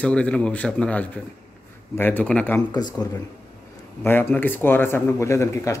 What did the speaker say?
করে দিলাম, অবশ্যই আপনারা আসবেন, ভাইয়ের দোকানে কাম কাজ করবেন। ভাই আপনার কিছু করার আছে, আপনি বলে দেন কি কাজ।